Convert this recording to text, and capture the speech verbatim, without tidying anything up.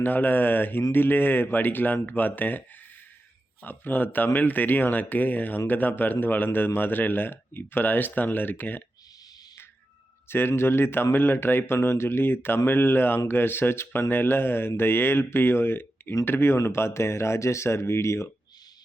அதனால் ஹிந்திலே படிக்கலான்ட்டு பார்த்தேன். அப்புறம் தமிழ் தெரியும் எனக்கு, அங்கே தான் பிறந்து வளர்ந்தது மதுரையில். இப்போ ராஜஸ்தானில் இருக்கேன். சரின்னு சொல்லி தமிழில் ட்ரை பண்ணுவேன்னு சொல்லி தமிழில் அங்கே சர்ச் பண்ணையில் இந்த ஏஎல்பி இன்டர்வியூ ஒன்று பார்த்தேன், ராஜேஷ் சார் வீடியோ.